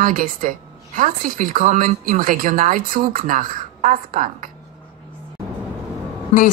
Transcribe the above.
Fahrgäste, herzlich willkommen im Regionalzug nach Aspang.